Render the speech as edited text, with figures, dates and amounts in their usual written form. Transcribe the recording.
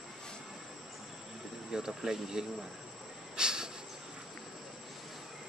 យកតែភ្នែកនិយាយបាទ។